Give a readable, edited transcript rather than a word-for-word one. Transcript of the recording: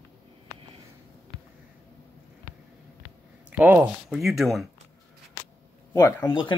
Oh, what are you doing? What? I'm looking.